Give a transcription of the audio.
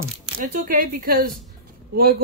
It's okay because we're